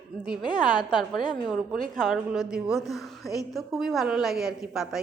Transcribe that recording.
দিবে, আর তারপরে আমি ওর উপরেই খাবারগুলো দিব। তো এই তো খুবই ভালো লাগে আর কি পাতায়।